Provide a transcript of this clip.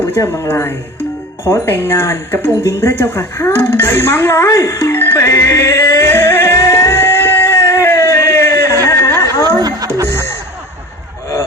เจ้ามังลาย ขอแต่งงานกับองค์หญิงพระเจ้าค่ะ ไอ้มังลายเบ เอ้ย